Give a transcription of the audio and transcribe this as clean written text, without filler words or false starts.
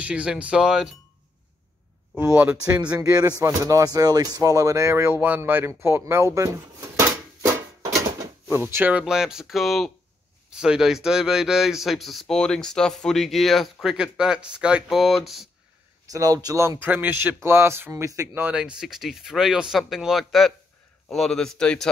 She's inside. A lot of tins and gear. This one's a nice early Swallow and Ariel one made in Port Melbourne. Little cherub lamps are cool. CDs, DVDs, heaps of sporting stuff, footy gear, cricket bats, skateboards. It's an old Geelong Premiership glass from, we think, 1963 or something like that. A lot of this detail.